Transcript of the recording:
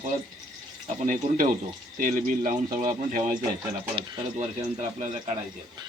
परत आपण हे करून ठेवतो, तेल बिल लावून सगळं आपण ठेवायचं आहे त्याला. परत परत वर्षानंतर आपल्याला काढायचे आहे.